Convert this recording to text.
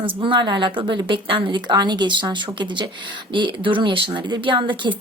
Bunlarla alakalı böyle beklenmedik, ani gelişen, şok edici bir durum yaşanabilir. Bir anda